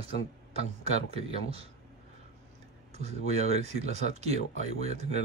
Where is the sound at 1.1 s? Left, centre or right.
Right.